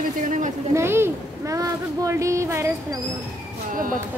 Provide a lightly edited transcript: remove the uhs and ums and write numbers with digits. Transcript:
नहीं, मैं वहाँ पे बोल्डी वायरस पिलाऊंगा।